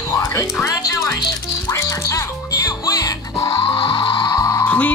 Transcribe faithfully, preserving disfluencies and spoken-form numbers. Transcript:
Congratulations, Racer two, you win! Please.